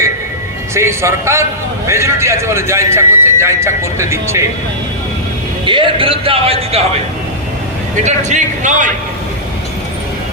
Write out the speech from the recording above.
সেই সরকার মেজরিটি আছে বলে যা ইচ্ছা করছে, যা ইচ্ছা করতে দিচ্ছে। এর বিরুদ্ধে আওয়াজ দিতে হবে, এটা ঠিক নয়।